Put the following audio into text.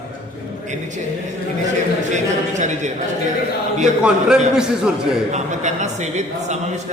NHM विषयी कर्मचारी जे राष्ट्रीय ते कॉन्ट्रॅक्ट बेसिसवरचे आहे. हा, मग त्यांना सेवेत समावेश.